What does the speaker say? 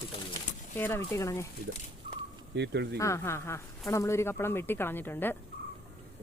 ഏതാ വെട്ടിക്കളഞ്ഞേ? ഈ തെളുതി. ആ ഹാ ഹാ അവിടെ നമ്മളൊരു കപ്പളം വെട്ടിക്കളഞ്ഞിട്ടുണ്ട്.